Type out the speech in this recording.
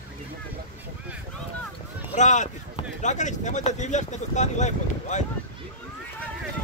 Vrati. Draganić, nemoj da divljaš, nego stani lepo tu, ajde.